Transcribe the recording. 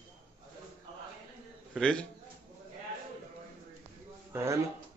Fridge, fan.